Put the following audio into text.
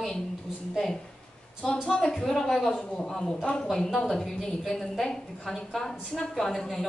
있는 도시인데 전 처음에 교회라고 해가지고 아 뭐 따로 뭐가 있나 보다 빌딩이 그랬는데 가니까 신학교 안에 그냥 이런.